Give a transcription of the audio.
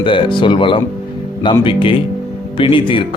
சொல்வளம், நம்பிக்கை, பிணி தீர்க்கும்.